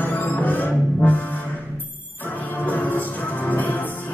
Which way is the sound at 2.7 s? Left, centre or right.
Left.